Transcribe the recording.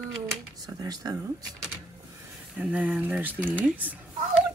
So there's those. And then there's these.